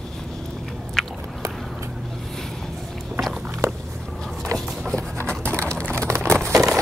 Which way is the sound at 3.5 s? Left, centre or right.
Right.